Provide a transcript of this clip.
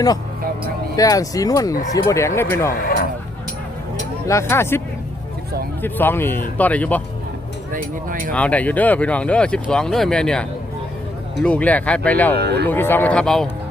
เนาะ ครับ แต่อันสีนวลสีบัวแดงเลยพี่น้อง ราคา10 12 12นี่ต่อได้อยู่บ่ ได้นิดหน่อยครับ เอาได้อยู่เด้อพี่น้องเด้อ12เด้อแม่เนี่ย ลูกแรกขายไปแล้ว ลูกที่สองไปทับเอา